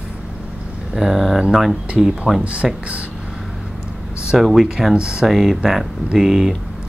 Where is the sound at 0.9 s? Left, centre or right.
Centre.